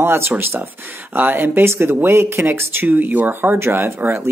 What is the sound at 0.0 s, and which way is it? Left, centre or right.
Speech, right.